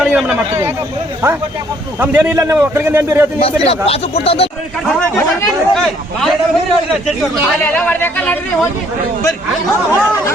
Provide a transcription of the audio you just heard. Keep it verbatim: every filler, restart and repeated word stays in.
ನಮ್ಮ ಮಾಡ್ತೀವಿ. ಹಾ, ನಮ್ದೇನಿಲ್ಲ, ನಾವು ಒಕ್ಕಲಿಗೆ ಏನ್ ಬೇರೆ?